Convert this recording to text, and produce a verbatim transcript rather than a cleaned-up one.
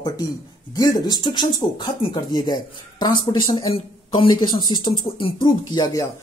Property, guild restrictions को खत्म कर दिए गए, transportation and communication systems को इंप्रूव किया गया।